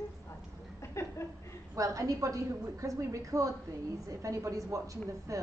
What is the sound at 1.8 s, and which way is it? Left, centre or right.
Speech, right.